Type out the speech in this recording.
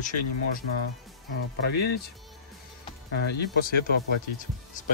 Получение можно проверить и после этого оплатить.